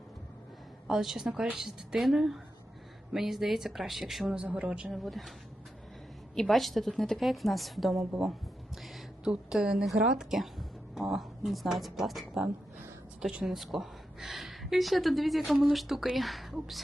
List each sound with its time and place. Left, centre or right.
0.9 s a woman's voice: centre
4.4 s speech: centre
4.9 s a woman's voice: centre
6.3 s a woman's voice: centre
8.8 s a sound: centre
9.3 s speech: centre
13.4 s a woman's voice: centre